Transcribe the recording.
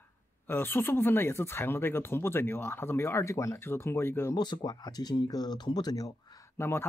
输出部分呢也是采用了这个同步整流啊，它是没有二极管的，就是通过一个 MOS 管啊进行一个同步整流。那么它。